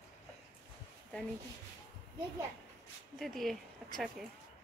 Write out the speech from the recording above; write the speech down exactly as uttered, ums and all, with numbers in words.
पता नहीं दे दिया, दे दिए, अच्छा किया।